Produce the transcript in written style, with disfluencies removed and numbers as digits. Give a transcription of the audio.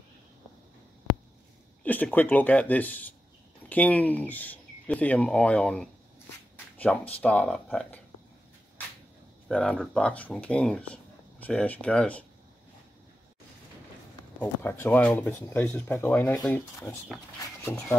Just a quick look at this Kingz lithium ion jump starter pack. About 100 bucks from Kingz. See how she goes. All packs away, all the bits and pieces pack away neatly. That's the jump starter.